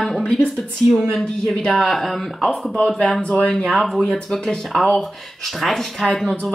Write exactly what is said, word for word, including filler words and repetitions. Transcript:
Um Liebesbeziehungen, die hier wieder ähm, aufgebaut werden sollen, ja, wo jetzt wirklich auch Streitigkeiten und so.